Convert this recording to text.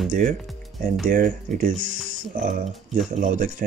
There and there it is. Just allow the extension.